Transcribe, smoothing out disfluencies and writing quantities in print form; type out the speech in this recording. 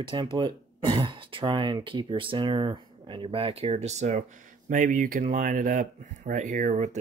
Template, try and keep your center and your back here just so maybe you can line it up right here with